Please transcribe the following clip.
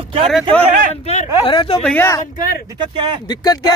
अरे तो भैया दिक्कत क्या है? दिक्कत क्या?